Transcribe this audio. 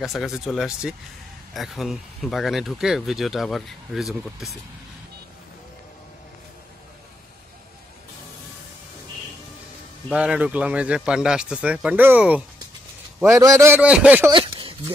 কাছাকাছি চলে আসছি। এখন বাগানে ঢুকে ভিডিওটা আবার রিজুম করতেছি। বাগানে ঢুকলাম, এই যে পান্ডা আসতেছে। Pandu, wait wait wait wait wait wait.